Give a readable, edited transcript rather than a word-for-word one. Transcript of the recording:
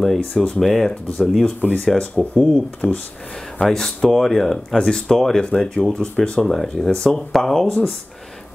Né, e seus métodos ali, os policiais corruptos, a história, as histórias, né, de outros personagens, né? São pausas.